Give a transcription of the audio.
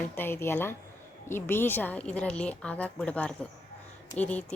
ಕಾಣ್ತಾ ಇದೆಯಲ್ಲ, ಈ ಬೀಜ ಇದರಲ್ಲಿ ಆಗಕ್ಕೆ ಬಿಡಬಾರ್ದು. ಈ ರೀತಿ.